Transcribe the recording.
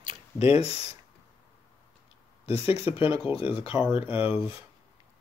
The Six of Pentacles is a card of